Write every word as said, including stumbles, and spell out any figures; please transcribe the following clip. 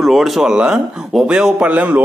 Loads వల్ల ఉపయోగపడలేని.